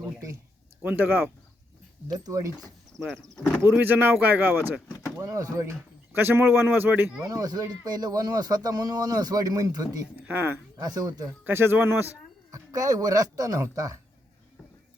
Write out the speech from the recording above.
कुठे? कोणतं गाव? दत्तवाडीच. बर, पूर्वीचं नाव काय गावाचं? वनवासवाडी. कशामुळे वनवासवाडी? वनवासवाडीत पहिलं वनवास होता म्हणून वनवासवाडी म्हणत होती. असं होतं. कशाच वनवास? काय रस्ता नव्हता.